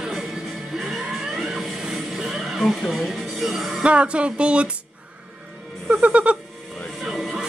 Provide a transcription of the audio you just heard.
Don't kill me. Naruto bullets!